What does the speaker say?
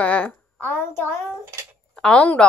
Ong dong.